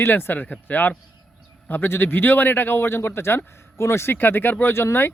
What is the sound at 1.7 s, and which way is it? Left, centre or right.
A man's voice, left.